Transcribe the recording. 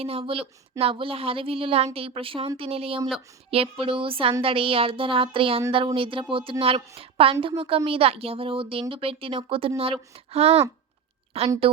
నవ్వులు, నవ్వుల హరివిల్లు లాంటి ప్రశాంతి నిలయంలో ఎప్పుడూ సందడి. అర్ధరాత్రి అందరూ నిద్రపోతున్నారు. పండు ముఖం మీద ఎవరో దిండు పెట్టి నొక్కుతున్నారు. హా అంటూ.